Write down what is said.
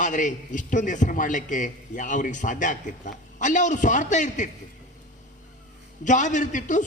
ಆದರೆ ಇಷ್ಟೊಂದು ಹೆಸರು ಮಾಡಲಿಕ್ಕೆ ಅವ್ರಿಗೆ ಸಾಧ್ಯ ಆಗ್ತಿತ್ತ? ಅಲ್ಲಿ ಅವರು ಸ್ವಾರ್ಥ ಇರ್ತಿತ್ತು, ಜಾಬ್ ಇರ್ತಿತ್ತು.